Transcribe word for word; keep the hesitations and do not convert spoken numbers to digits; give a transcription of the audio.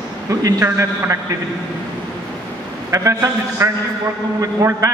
To internet connectivity. F S M is currently working with World Bank.